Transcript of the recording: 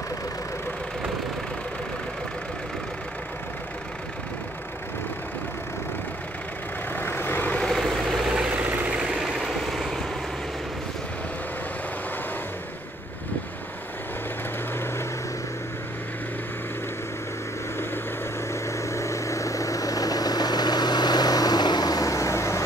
(no speech)